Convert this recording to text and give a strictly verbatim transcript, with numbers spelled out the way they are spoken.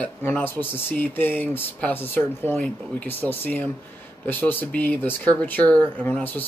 We're not supposed to see things past a certain point, but we can still see them. There's supposed to be this curvature, and we're not supposed